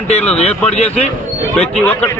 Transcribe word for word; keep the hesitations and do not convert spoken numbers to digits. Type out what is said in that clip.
వాలంటీర్లను ఏర్పాటు చేసి ప్రతి ఒక్కరు.